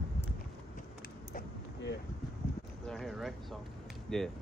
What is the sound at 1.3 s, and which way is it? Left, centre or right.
Vehicle, left.